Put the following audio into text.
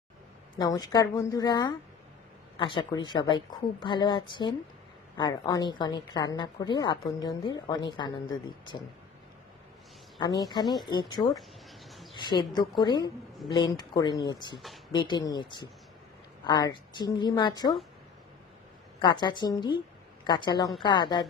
নমস্কার বন্ধুরা, আশা করি সবাই খুব ভালো আছেন আর অনেক অনেক রান্না করে আপনজনদের অনেক আনন্দ দিচ্ছেন। আমি এখানে এঁচোড় সেদ্ধ করে ব্লেন্ড করে নিয়েছি, বেটে নিয়েছি। আর চিংড়ি মাছও, কাঁচা চিংড়ি, কাঁচা লঙ্কা, আদা।